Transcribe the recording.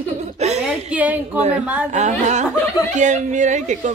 A ver quién come más. Ajá. ¿Quién mira que come?